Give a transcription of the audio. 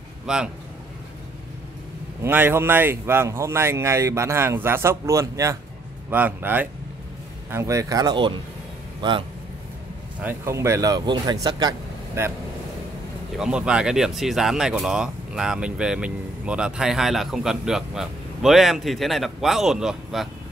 Vâng. Ngày hôm nay, vâng, hôm nay ngày bán hàng giá sốc luôn nhá. Vâng, đấy. Hàng về khá là ổn. Vâng. Đấy, không bể lở, vuông thành sắc cạnh, đẹp. Chỉ có một vài cái điểm xi dán này của nó là mình về mình một là thay, hai là không cần được. Vâng. Với em thì thế này là quá ổn rồi. Vâng.